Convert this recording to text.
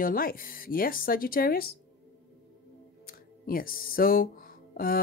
Your life. Yes, Sagittarius? Yes. So,